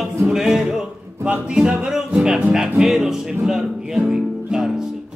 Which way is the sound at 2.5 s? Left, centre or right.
Centre.